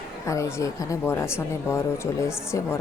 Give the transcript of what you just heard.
আর এই যে এখানে বরাসনে বরও চলে এসছে। বর।